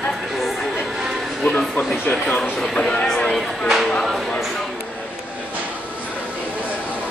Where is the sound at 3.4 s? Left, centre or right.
Centre.